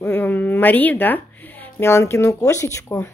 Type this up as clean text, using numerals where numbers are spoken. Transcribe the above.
Марию, да? Миланкину кошечку.